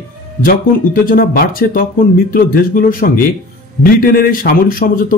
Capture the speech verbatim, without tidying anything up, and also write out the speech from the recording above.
যখন উত্তেজনা বাড়ছে তখন মিত্র দেশগুলোর সঙ্গে ব্রিটেনের এই সামরিক সমঝোতা।